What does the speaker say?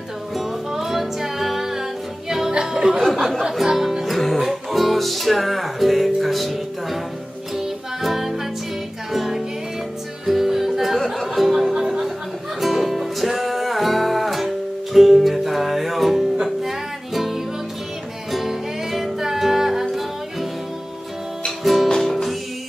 父ちゃんよ。おしゃれかした。今8ヶ月なの。じゃあ決めたよ。何を決めたのよ。